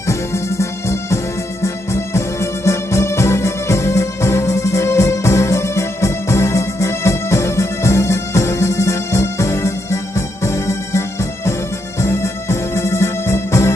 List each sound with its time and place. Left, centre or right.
0.0 s music: left